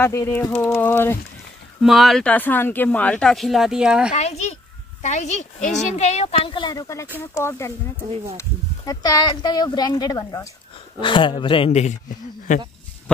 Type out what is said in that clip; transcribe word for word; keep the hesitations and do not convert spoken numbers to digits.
दे रहे हो और माल्टा सान के माल्टा खिला दिया। ताई जी ताई जी एशियन का यो काल कलर का लकी में कॉप डाल देना। कोई बात नहीं, तो यो ब्रांडेड बन रहा है। ब्रांडेड।